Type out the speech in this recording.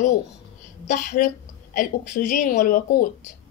تحرق الأكسجين والوقود.